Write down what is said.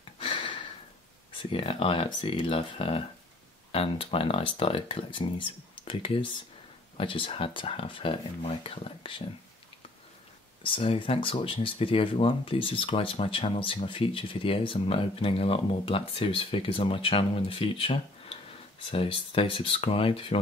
So yeah, I absolutely love her. And when I started collecting these figures, I just had to have her in my collection. So thanks for watching this video, everyone. Please subscribe to my channel to see my future videos. I'm opening a lot more Black Series figures on my channel in the future. So stay subscribed if you want.